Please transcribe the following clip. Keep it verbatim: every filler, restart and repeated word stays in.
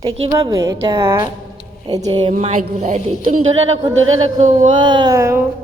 এটা কীভাবে? এটা এই যে মাই ঘুরাই দিই, তুমি ধরে রাখো, ধরে রাখো। ওয়াও।